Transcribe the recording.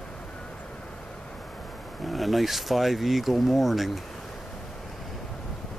A nice 5 eagle morning.